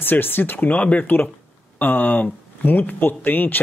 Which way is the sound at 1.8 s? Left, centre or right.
Left.